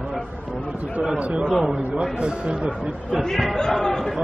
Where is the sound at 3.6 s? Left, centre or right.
Centre.